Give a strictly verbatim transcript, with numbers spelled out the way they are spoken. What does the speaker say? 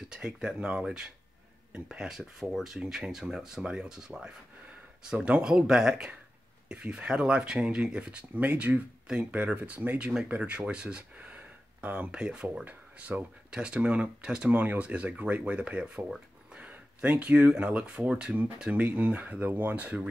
To take that knowledge and pass it forward so you can change somebody else's life. So don't hold back. If you've had a life changing, if it's made you think better, if it's made you make better choices, um, pay it forward. So testimonial, testimonials is a great way to pay it forward. Thank you, and I look forward to, to meeting the ones who